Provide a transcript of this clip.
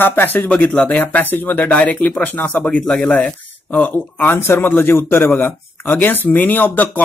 हा पॅसेज बघितला तर ह्या पॅसेजमध्ये डायरेक्टली प्रश्न असा बघितला गेला आहे. आन्सर मधलं जे उत्तर आहे बघा, against many of the.